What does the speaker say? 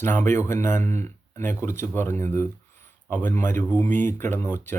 സ്നാപകയോഹന്നാനെ കുറിച്ച് പറഞ്ഞത് അവൻ മരുഭൂമിയിൽ കിടന്ന് ഒച്ച.